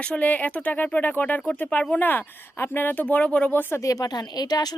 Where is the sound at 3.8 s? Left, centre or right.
Left.